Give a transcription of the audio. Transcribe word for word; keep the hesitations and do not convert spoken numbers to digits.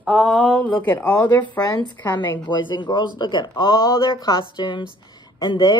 Oh, look at all their friends coming, boys and girls. Look at all their costumes. And they